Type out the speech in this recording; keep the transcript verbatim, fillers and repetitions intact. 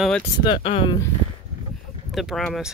Oh, it's the, um, the Brahmas.